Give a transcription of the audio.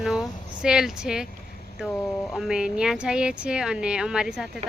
નો cell છે, તો અમે ત્યાં જઈએ છીએ અને અમારી સાથે.